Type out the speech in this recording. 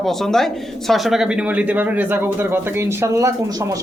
পছন্দ হয় 600 টাকা বিনিময় নিতে পারবেন রেজা কবুতর ঘর থেকে, ইনশাল্লাহ কোনো সমস্যা।